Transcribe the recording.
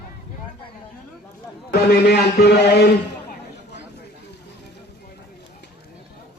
नेहमी अंतिम राहील.